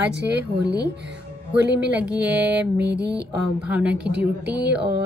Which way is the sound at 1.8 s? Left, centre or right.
Centre.